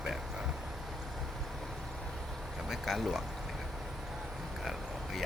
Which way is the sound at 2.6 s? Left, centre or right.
Centre.